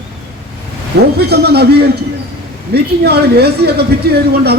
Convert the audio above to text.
Office ഒന്ന് നവീകരിച്ചു. Meeting ഹാളിൽ AC ഒക്കെ ഫിറ്റ് ചെയ്തുകൊണ്ട്.